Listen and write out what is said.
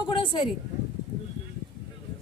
கூட சரி.